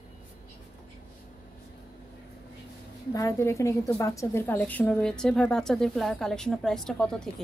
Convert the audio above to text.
ভাইদের এখানে কিন্তু বাচ্চাদের কালেকশনও রয়েছে। ভাই, বাচ্চাদের কালেকশনের প্রাইসটা কত থেকে?